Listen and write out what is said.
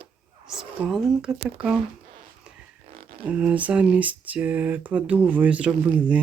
Спаленка така. Замість кладової зробили.